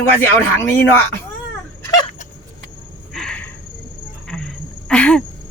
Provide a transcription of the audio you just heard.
ว่าสิเอาถังนี้เนาะ